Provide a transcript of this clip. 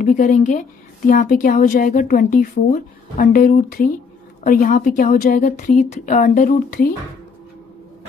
भी करेंगे तो यहाँ पे क्या हो जाएगा 24 अंडर रूट 3 और यहाँ पे क्या हो जाएगा 3 अंडर रूट 3।